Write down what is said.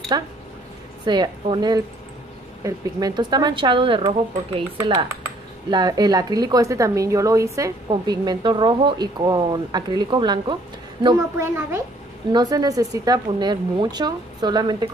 Se pone el pigmento, está manchado de rojo porque hice el acrílico este también yo lo hice con pigmento rojo y con acrílico blanco. No, Como pueden ver. No se necesita poner mucho, solamente.